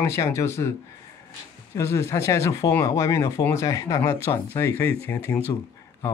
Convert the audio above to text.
向就是它现在是风啊，外面的风在让它转，所以可以停住。